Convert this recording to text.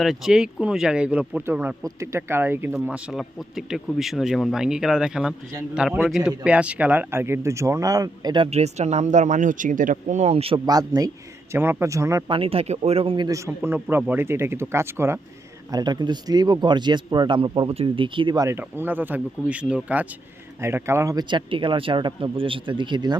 আপনারা যেই কোনো জায়গায় এগুলো পড়তে পারবেন। আর প্রত্যেকটা কালারই কিন্তু মাশাআল্লাহ প্রত্যেকটা খুবই সুন্দর। যেমন বাঙ্গি কালার দেখালাম, তারপরে কিন্তু পেঁয়াজ কালার। আর কিন্তু ঝর্ণার এটা ড্রেসটার নাম দেওয়ার মানে হচ্ছে কিন্তু এটা কোনো অংশ বাদ নেই। যেমন আপনার ঝর্ণার পানি থাকে ওই রকম কিন্তু সম্পূর্ণ পুরো বডিতে এটা কিন্তু কাজ করা। আর এটা কিন্তু স্লিভও গর্জিয়াস, পুরোটা আমরা পরবর্তীতে দেখিয়ে দিব। আর এটা উন্নত থাকবে খুবই সুন্দর কাজ। আর এটা কালার হবে চারটি কালার, চারোটা আপনার বোঝার সাথে দেখিয়ে দিলাম।